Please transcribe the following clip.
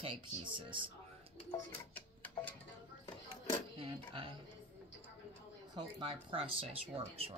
Pieces. And I hope my process works right.